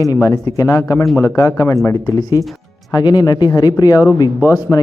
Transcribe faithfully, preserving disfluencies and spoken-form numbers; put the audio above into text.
ನಿಮ್ಮ ಅನಿಸಿಕೆನ ಕಮೆಂಟ್ ಮೂಲಕ ಕಮೆಂಟ್ ಮಾಡಿ ತಿಳಿಸಿ. ಹಾಗೆಯೇ ನಟಿ ಹರಿಪ್ರಿಯಾ ಅವರು ಬಿಗ್ ಬಾಸ್ ಮನೆ.